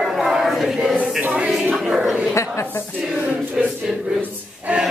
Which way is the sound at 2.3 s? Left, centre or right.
Left.